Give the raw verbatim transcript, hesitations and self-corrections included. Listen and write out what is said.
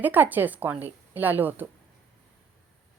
ఇది కట్ చేసుకోండి ఇలా లోతు.